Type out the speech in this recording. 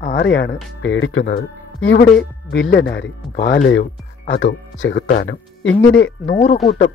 ആരെയാണ് പേടിക്കുന്നത്? ഇവിടെ വില്ലനാര്, ബാലയോ അതോ ചെകുത്താനോ? ഇങ്ങനെ നൂറുകൂട്ടം.